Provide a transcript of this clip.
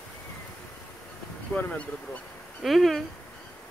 Кормят друг друга. Угу.